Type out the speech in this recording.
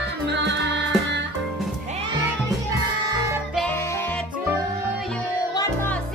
Happy birthday to you. One more.